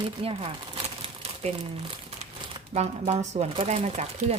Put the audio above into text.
ดเนี่ยค่ะ เป็น บางส่วนก็ได้มาจากเพื่อน